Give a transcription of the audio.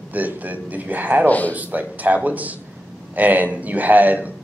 If you had all those like tablets and you had